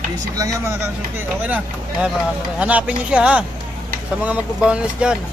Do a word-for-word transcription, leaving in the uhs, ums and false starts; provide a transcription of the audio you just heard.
Basic lang yan mga kasuki. Okay na. Ayan, mga kasuki. Hanapin niyo siya ha. Sa mga magbo-boneless dyan.